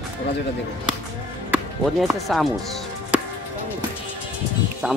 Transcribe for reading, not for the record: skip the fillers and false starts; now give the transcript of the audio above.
ওরা যেটা দেবো। ও নিয়েছে চামচ।